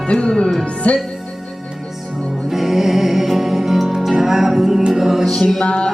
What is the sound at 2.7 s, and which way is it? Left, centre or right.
Music, centre.